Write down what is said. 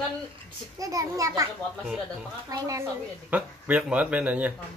Ini dalamnya, Pak. Mainan. Hah? Banyak banget mainannya.